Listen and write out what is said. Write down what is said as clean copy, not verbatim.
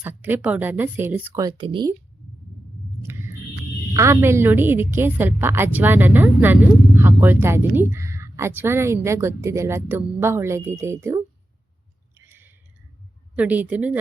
ಸಕ್ಕರೆ ಪೌಡರ್ನ ಸೇರಿಸ್ಕೊಳ್ತೀನಿ. ಆಮೇಲೆ ನೋಡಿ, ಇದಕ್ಕೆ ಸ್ವಲ್ಪ ಅಜ್ವಾನನ ನಾನು ಹಾಕ್ಕೊಳ್ತಾ ಇದ್ದೀನಿ. ಅಜ್ವಾನದಿಂದ ಗೊತ್ತಿದೆ ಅಲ್ವಾ, ತುಂಬ ಒಳ್ಳೆಯದಿದೆ ಇದು. ನೋಡಿ, ಇದನ್ನು.